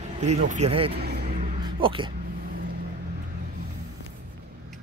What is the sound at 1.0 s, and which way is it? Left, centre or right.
Vehicle, right.